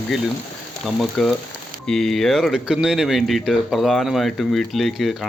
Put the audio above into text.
എങ്കിലും നമുക്ക് ഈ എയർ എടുക്കുന്നതിന് വേണ്ടിയിട്ട് പ്രധാനമായിട്ടും വീട്ടിലേക്ക്.